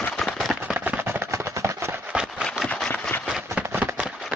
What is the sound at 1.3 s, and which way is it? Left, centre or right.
Chopping, right.